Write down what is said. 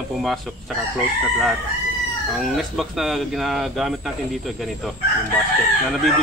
Pumasok, tsaka close na lahat. Ang nest box na ginagamit natin dito ay ganito, yung basket na nabibili.